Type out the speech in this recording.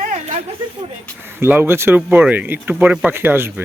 লাউ গাছের উপরে, একটু পরে পাখি আসবে।